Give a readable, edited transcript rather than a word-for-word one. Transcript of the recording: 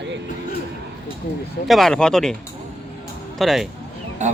เจ้าบาทละพอตัวนี้ เท่าไหร่